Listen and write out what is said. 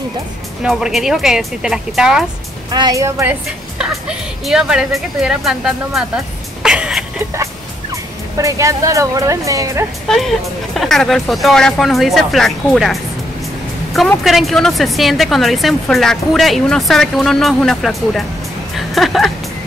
No, porque dijo que si te las quitabas. Ah, iba a parecer que estuviera plantando matas. Porque quedan todos los bordes negros. Ricardo, el fotógrafo, nos dice flacuras. ¿Cómo creen que uno se siente cuando le dicen flacura y uno sabe que uno no es una flacura?